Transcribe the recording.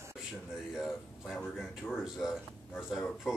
The plant we're going to tour is North Iowa Pro.